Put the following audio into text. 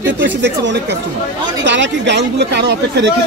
তো এসে দেখছেন অনেক কাস্টমার, তারা কি গাউনগুলো কারো অপেক্ষা রেখে?